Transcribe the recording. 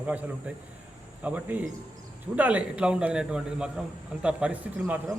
అవకాశాలు ఉంటాయి. కాబట్టి చూడాలి ఎట్లా ఉంటుంది అనేటువంటిది మాత్రం అంత పరిస్థితులు మాత్రం.